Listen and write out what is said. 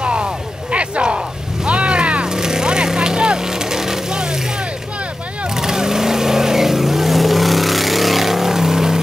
Eso. Ahora, ahora español. Suave, suave, suave, español. Suave.